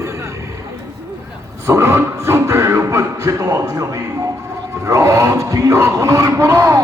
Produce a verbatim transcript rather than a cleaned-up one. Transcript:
স্বৰাজ্যতে উপেক্ষিত আজি আমি ৰাজ সিংহাসনৰ পৰা।